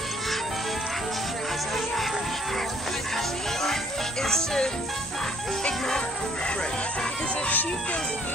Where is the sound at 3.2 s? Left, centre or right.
Centre.